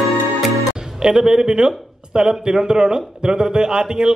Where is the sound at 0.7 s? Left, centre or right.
Right.